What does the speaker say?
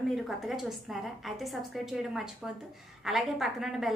మీరు కొత్తగా చూస్తున్నారా? అయితే సబ్స్క్రైబ్ చేయడం మర్చిపోవద్దు. అలాగే పక్కన ఉన్న బెల్